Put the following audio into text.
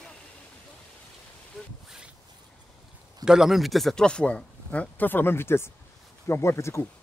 Garde la même vitesse, trois fois. Hein? Trois fois la même vitesse. Puis on boit un petit coup.